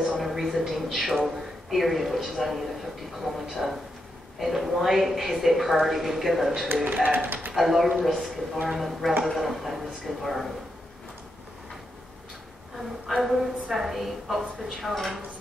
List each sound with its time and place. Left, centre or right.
0.0 s a sound: centre
0.8 s a woman's voice: centre
6.8 s speech: right
7.5 s a woman's voice: centre
13.1 s a woman's voice: centre